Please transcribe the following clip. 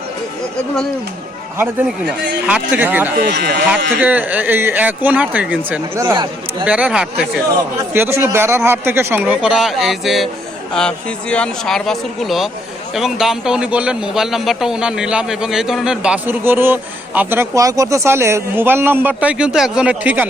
এগুলো হাটে থেকে কিনা। হাট থেকে কেনা? হাট থেকে। হাট থেকে। এই কোন হাট থেকে কিনছেন? বেড়ার হাট থেকে। প্রিয় দর্শক, বেড়ার হাট থেকে সংগ্রহ করা এই যে ফিজিয়ান ষাঁড় বাছুরগুলো, এবং দামটা উনি বললেন, মোবাইল নাম্বারটা ওনার নিলাম। এবং এই ধরনের বাছুর গরু আপনারা ক্রয় করতে চাইলে মোবাইল নাম্বারটাই কিন্তু একজনের ঠিকানা।